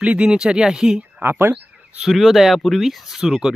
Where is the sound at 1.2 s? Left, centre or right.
Right.